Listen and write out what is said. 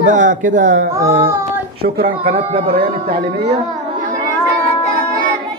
بقى كده. شكرا قناة باب الريان التعليمية.